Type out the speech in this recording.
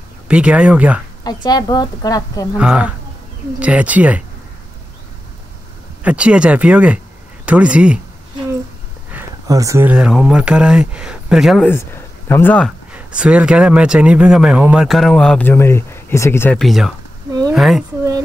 P के आए हो क्या? चाय बहुत कड़क है। हाँ, चाय अच्छी है, अच्छी है चाय, पियोगे थोड़ी सी? और सुहेल इधर होमवर्क कर रहा है मेरे ख्याल में। हमजा, सुहेल कह रहा है मैं चाय नहीं पीऊंगा, मैं होमवर्क कर रहा हूँ, आप जो मेरे हिस्से की चाय पी जाओ। नहीं।